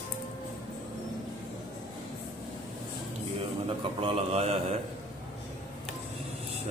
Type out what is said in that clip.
ये मैंने कपड़ा लगाया है।